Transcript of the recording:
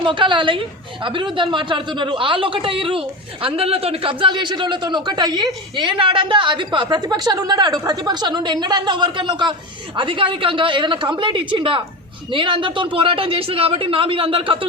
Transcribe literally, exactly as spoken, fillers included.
మొక్కలాలయ్యి అభివృద్ధి అని మాట్లాడుతున్నారు. వాళ్ళు ఒకటయ్యిర్రు, అందరితో కబ్జాలు చేసే వాళ్ళతో ఒకటయ్యి ఏనాడన్నా అది ప- ప్రతిపక్షాలు ఉన్నాడు, ప్రతిపక్షాల నుండి ఎన్నడన్నా ఎవరికన్నా ఒక అధికారికంగా ఏదైనా కంప్లైంట్ ఇచ్చిండా? నేను అందరితో పోరాటం చేసిన కాబట్టి నా మీద అందరు కత్తులు.